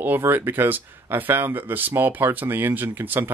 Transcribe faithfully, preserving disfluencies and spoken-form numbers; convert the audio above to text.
Over it because I found that the small parts on the engine can sometimes